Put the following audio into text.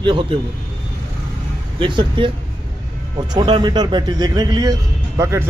होते हुए देख सकते हैं। और छोटा मीटर बैटरी देखने के लिए बकेट।